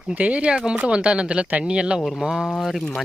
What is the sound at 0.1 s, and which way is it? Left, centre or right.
Speech, right.